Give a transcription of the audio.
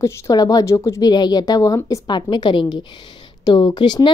कुछ थोड़ा बहुत जो कुछ भी रह गया था वो हम इस पार्ट में करेंगे। तो कृष्णा।